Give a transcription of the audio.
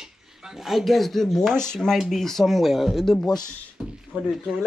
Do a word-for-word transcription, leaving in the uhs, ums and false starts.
I guess the brush might be somewhere. The brush for the toilet.